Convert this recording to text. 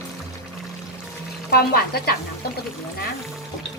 ความหวานก็จากน้ำต้มปลาดุกแล้วนะ